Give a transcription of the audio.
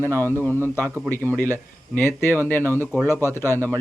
நான் வந்து ஒன்றும் தாக்கு பிடிக்க முடியல. நேத்தே வந்து என்னை வந்து கொல்ல பார்த்துட்டா இந்த.